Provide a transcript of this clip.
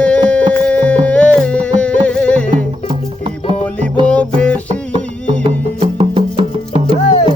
কি বলিব বেশি।